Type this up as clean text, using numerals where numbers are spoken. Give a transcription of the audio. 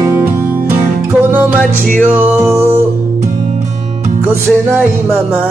この街を越せないまま。